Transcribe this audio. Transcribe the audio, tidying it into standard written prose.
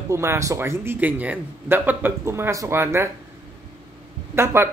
Pumasok ka, hindi ganyan. Dapat pag pumasok ka na, dapat.